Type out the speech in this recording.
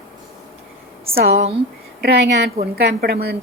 2. รายงานผลการประเมิน